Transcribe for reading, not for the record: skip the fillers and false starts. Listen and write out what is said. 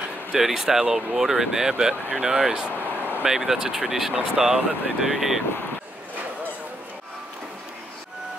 Dirty, stale old water in there, but who knows? Maybe that's a traditional style that they do here.